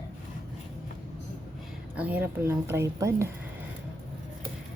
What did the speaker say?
Ang hirap lang tripod.